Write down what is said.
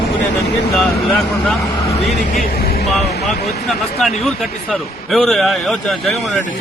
దానికి లేకుండా దీనికి మాకు వచ్చిన నష్టాన్ని ఎవరు కట్టిస్తారు? ఎవరు? జగన్మోహన్ రెడ్డి.